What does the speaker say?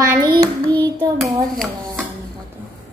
पानी भी तो बहुत बड़ा है।